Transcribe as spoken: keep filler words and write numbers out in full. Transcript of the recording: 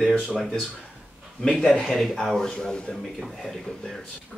There, so like this, make that headache ours rather than making the headache of theirs.